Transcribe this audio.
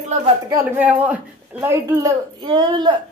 బతకాలి మేము. లైట్లు లేవు, ఏమి లేవు.